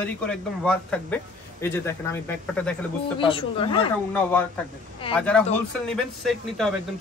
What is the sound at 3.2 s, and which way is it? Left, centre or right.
Speech, centre.